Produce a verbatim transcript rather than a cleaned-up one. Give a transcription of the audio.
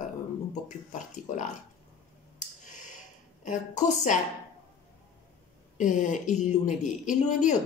Un po' più particolari. Eh, cos'è eh, il lunedì? Il lunedì